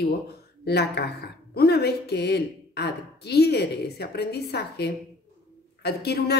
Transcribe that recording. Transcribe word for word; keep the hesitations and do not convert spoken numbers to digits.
La caja. Una vez que él adquiere ese aprendizaje, adquiere una